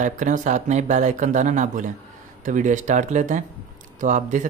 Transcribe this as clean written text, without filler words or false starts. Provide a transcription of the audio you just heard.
करें और साथ में बेल आइकन दबाना ना भूलें। तो वीडियो स्टार्ट कर लेते हैं। तो आप देख।